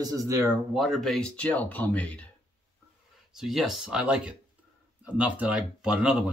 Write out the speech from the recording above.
This is their water-based gel pomade. So yes, I like it. Enough that I bought another one.